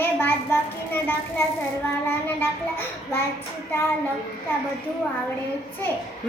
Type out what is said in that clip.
બાદબાકીના દાખલા, સરવાળાના દાખલા વાંચતા, લખતા બધું આવડે છે.